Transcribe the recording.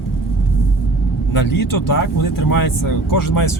На літо, так, вони тримаються, кожен має свою.